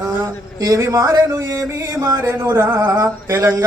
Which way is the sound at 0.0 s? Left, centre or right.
Right.